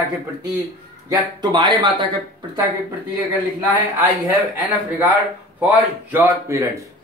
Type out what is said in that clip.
के प्रति या तुम्हारे माता के पिता के प्रति अगर लिखना है, I have enough regard for your parents.